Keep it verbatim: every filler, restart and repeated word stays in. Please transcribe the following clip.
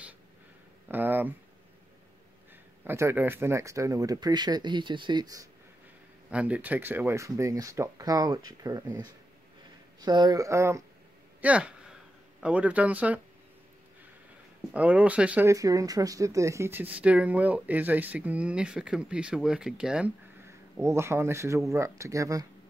Um, I don't know if the next owner would appreciate the heated seats, and it takes it away from being a stock car, which it currently is. So, um, yeah, I would have done so. I would also say, if you're interested, the heated steering wheel is a significant piece of work again. All the harness is all wrapped together.